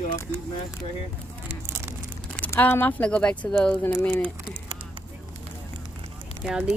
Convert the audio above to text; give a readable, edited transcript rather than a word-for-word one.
Off these masks right here. I'm finna go back to those in a minute. Y'all,